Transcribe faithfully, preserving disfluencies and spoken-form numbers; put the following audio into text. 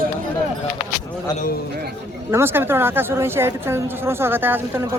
नमस्कार मित्रांनो, आकाश Suryavanshi YouTube channel तुमचं सर्व स्वागत आहे. आज मित्रांनो.